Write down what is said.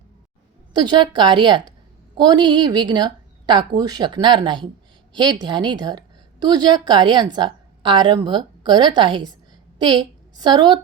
तुझ्या कार्यात कोणीही विघ्न टाकू शकणार नाही, हे ध्यानी धर. तू ज्या कार्यांचा आरंभ करत आहेस ते सर्वोत्तम.